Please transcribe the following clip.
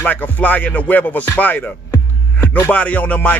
Like a fly in the web of a spider. Nobody on the mic.